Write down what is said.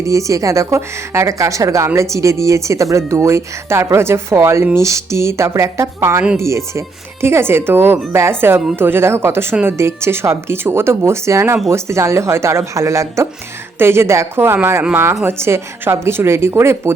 দিয়েছি। এখানে দেখো একটা কাঁসার গামলা চিড়ে দিয়েছে, তারপরে দই, তারপর হচ্ছে ফল, মিষ্টি, তারপরে একটা পান দিয়েছে, ঠিক আছে। তো ব্যাস, তোজো দেখো কত সুন্দর দেখছে সব কিছু। ও তো বসতে জানে না, বসতে জানলে হয়তো আরও ভালো লাগতো। তো এই যে দেখো আমার মা হচ্ছে সব কিছু রেডি করে।